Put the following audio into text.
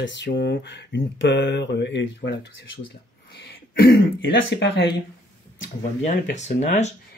Une peur, et voilà, toutes ces choses-là. Et là, c'est pareil. On voit bien le personnage.